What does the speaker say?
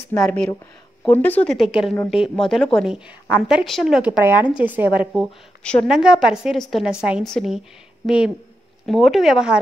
మీరు. గుండుసూది దగ్గర నుండి మొదలుకొని అంతరిక్షంలోకి ప్రయాణం చేసే వరకు క్షుణ్ణంగా పరిశీలిస్తున్న సైన్సుని మీ మోటు వ్యవహారం.